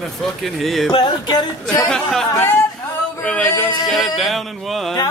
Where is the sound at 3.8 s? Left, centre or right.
Centre.